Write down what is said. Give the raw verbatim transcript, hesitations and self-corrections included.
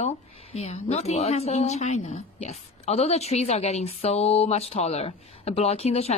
Yeah, Nottingham in China. Yes. Although the trees are getting so much taller, blocking the